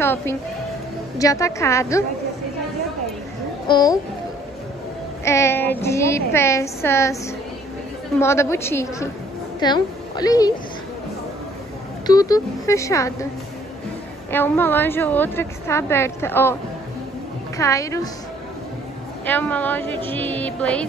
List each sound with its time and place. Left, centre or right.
0.0 s speech: centre
3.6 s speech: centre
5.2 s speech: centre
8.2 s a woman's voice: centre
12.1 s speech: centre
14.3 s a woman's voice: centre
17.6 s speech: centre
19.2 s a woman's voice: centre